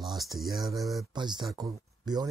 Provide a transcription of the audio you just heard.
Vlasti, jer, pazite, ako bi oni